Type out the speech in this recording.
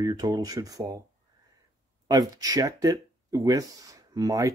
Your total should fall. I've checked it with my